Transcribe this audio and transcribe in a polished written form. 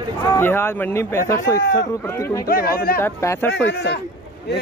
यह आज मंडी में 6561 रुपये प्रति क्विंटल के भाव से बिका है, 6561।